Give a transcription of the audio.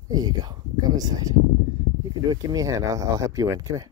There you go. Come inside. You can do it. Give me a hand. I'll help you in. Come here.